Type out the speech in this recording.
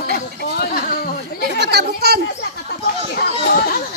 Katabukan.